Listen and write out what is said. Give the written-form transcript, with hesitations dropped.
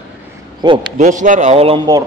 Xo'p, do'stlar, avvalambor.